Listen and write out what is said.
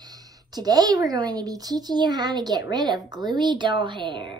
Today we're going to be teaching you how to get rid of gluey doll hair.